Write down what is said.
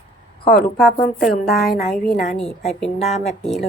ขอรูปภาพเพิ่มเติมได้นะพี่ๆนะนี่ไปเป็นด้ามแบบนี้เลย